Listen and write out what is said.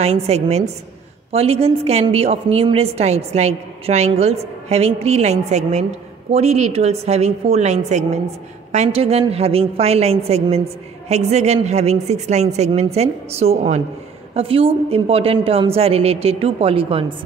Line segments. Polygons can be of numerous types like triangles having 3 line segments, quadrilaterals having 4 line segments, pentagon having 5 line segments, hexagon having 6 line segments, and so on. A few important terms are related to polygons.